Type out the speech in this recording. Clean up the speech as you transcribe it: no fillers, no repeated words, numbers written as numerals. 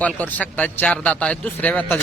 Call करू शकता. चार दात आहेत, दुसऱ्या व्यताचे.